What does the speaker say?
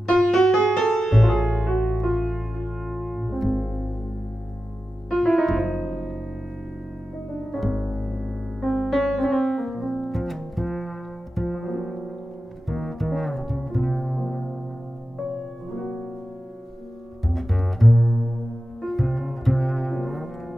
(no speech)